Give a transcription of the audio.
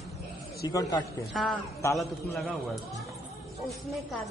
सिकट काट के? हाँ। ताला तो उसमें लगा हुआ है। उसमें।